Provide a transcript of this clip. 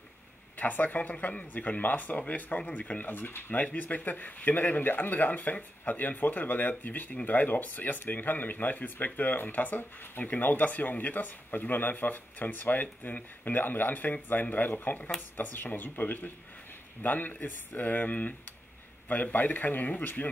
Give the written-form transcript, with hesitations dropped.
Thassa countern können, sie können Master of Waves countern, sie können also Nightveil Specter. Generell, wenn der andere anfängt, hat er einen Vorteil, weil er die wichtigen drei Drops zuerst legen kann, nämlich Nightveil Specter und Thassa. Und genau das hier umgeht das, weil du dann einfach Turn 2, wenn der andere anfängt, seinen 3-Drop countern kannst. Das ist schon mal super wichtig. Dann ist, weil beide kein Removal spielen,